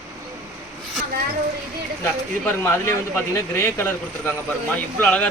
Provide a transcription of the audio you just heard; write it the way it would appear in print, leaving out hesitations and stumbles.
வேற ஒரு இது. இந்தா, இது பாருங்கம்மா. அதுலேயே வந்து பார்த்தீங்கன்னா கிரே கலர் கொடுத்துருக்காங்க பாருங்கம்மா. இவ்வளோ அழகா.